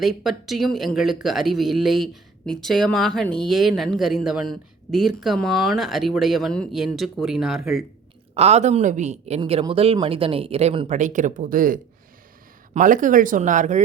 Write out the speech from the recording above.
எதை பற்றியும் எங்களுக்கு அறிவு இல்லை. நிச்சயமாக நீயே நன்கறிந்தவன், தீர்க்கமான அறிவுடையவன் என்று கூறினார்கள். ஆதம் நபி என்கிற முதல் மனிதனை இறைவன் படைக்கிற போது மலக்குகள் சொன்னார்கள்.